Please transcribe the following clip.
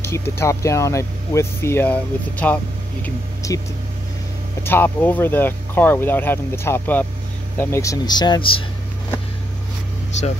Keep the top down. With the top, you can keep a top over the car without having the top up. If that makes any sense. So.